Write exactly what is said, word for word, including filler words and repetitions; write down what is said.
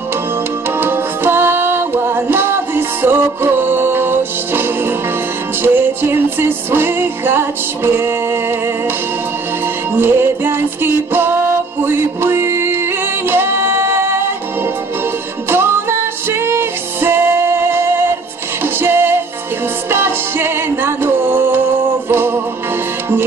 Chwała na wysokości, dziecięcy słychać śpiew, niebiański pokój płynie do naszych serc, dzieckiem stać się na nowo.